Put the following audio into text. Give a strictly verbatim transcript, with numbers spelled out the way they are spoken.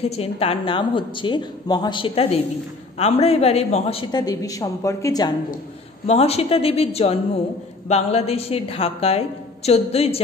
লিখেছেন তার নাম হচ্ছে মহাশ্বেতা দেবী। আমরা এবারে মহাশ্বেতা দেবী সম্পর্কে জানব। মহাশ্বেতা দেবীর জন্ম বাংলাদেশের ঢাকায় চোদ্দোই।